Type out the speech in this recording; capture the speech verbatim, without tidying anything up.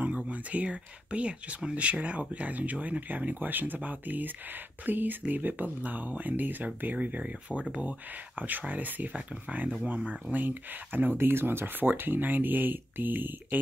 Longer ones here. But yeah, just wanted to share that. I hope you guys enjoyed. And if you have any questions about these, please leave it below. And these are very, very affordable. I'll try to see if I can find the Walmart link. I know these ones are fourteen ninety-eight. The